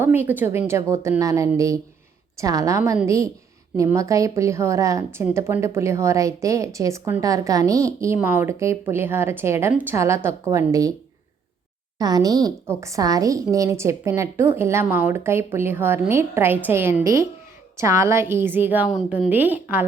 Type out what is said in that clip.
మీకు చూపించబోతున్నానండి. చాలామంది నిమ్మకాయ పులిహోర, చింతపండు పులిహోర అయితే చేసుకుంటారు, కానీ ఈ మామిడికాయ పులిహోర చేయడం చాలా తక్కువ అండి. కానీ ఒకసారి నేను చెప్పినట్టు ఇలా మామిడికాయ పులిహోరని ట్రై చేయండి, చాలా ఈజీగా ఉంటుంది.